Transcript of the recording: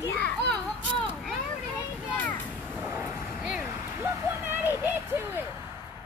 Oh, there. Look what Maddie did to it.